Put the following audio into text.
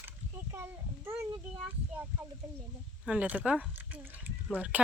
हे काल दोन्ही बी असे खाली पडलेलं. आणले तर का? बरं.